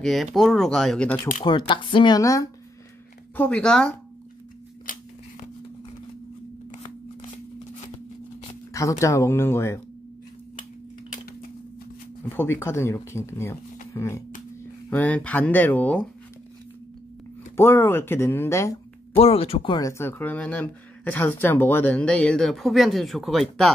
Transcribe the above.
이게 뽀로로가 여기다 조커를 딱 쓰면은 포비가 5장을 먹는 거예요. 포비 카드는 이렇게 있네요. 네. 그러면 반대로 뽀로로 이렇게 냈는데 뽀로로가 조커를 냈어요. 그러면은 5장 먹어야 되는데 예를 들어 포비한테도 조커가 있다.